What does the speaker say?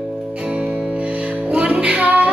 Wouldn't have.